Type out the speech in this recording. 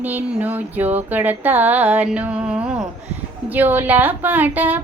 నిన్ను జోకడతాను, జోలపాట.